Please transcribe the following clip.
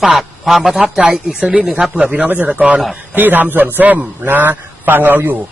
ฝากความประทับใจอีกสักนิดหนึ่งครับเผื่อพี่น้องเกษตรกรที่ทำสวนส้มนะ ฟังเราอยู่